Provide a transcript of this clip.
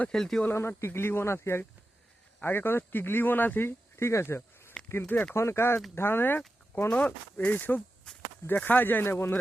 খেলতি বলে না, টিকলি বানাতি আগে, আগে কোনো টিকলি বানাতি, ঠিক আছে। কিন্তু এখনকার ধানে কোনো এইসব দেখা যায় না বন্ধুরা।